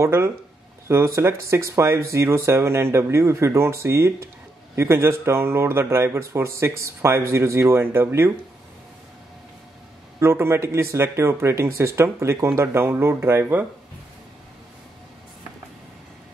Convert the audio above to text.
Model. So select 6507NW. If you don't see it, you can just download the drivers for 6500NW. Will automatically select your operating system. Click on the download driver.